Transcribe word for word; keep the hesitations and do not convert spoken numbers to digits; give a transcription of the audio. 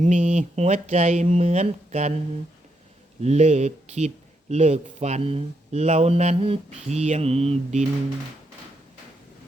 มีหัวใจเหมือนกัน เลิกคิดเลิกฝันเหล่านั้นเพียงดิน